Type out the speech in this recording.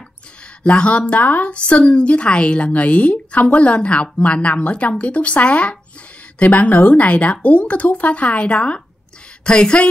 Là hôm đó xin với thầy là nghỉ, không có lên học mà nằm ở trong ký túc xá. Thì bạn nữ này đã uống cái thuốc phá thai đó. Thì khi